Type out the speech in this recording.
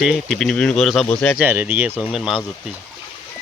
Tiffin ফিফিন করে সব বসে আছে, আর এদিকে সৌমেন মাছ ধরতেছে।